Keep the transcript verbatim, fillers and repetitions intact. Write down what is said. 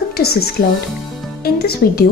Welcome to SysCloud. In this video,